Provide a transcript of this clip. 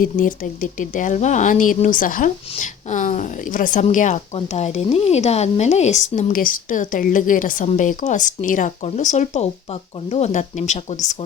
ನೀರು ತೆಗೆದಿಟ್ಟಿದ್ದೆ ಅಲ್ವಾ, ಆ ನೀರನ್ನು ಸಹ ರಸಮ್ಗೆ ಹಾಕ್ಕೊತಾ ಇದ್ದೀನಿ. ಇದಾದಮೇಲೆ ನಮ್ಗೆ ಎಷ್ಟು ತೆಳ್ಳಗೆ ರಸಮ್ ಬೇಕೋ ಅಷ್ಟು ನೀರು ಹಾಕ್ಕೊಂಡು ಸ್ವಲ್ಪ ಉಪ್ಪು ಹಾಕ್ಕೊಂಡು ಒಂದು 10 ನಿಮಿಷ ಕುದಿಸ್ಕೊಂಡು.